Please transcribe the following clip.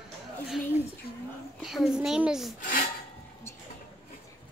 His name is Julian. His name is.